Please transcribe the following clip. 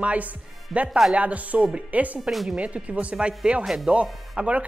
Mais detalhada sobre esse empreendimento que você vai ter ao redor. Agora eu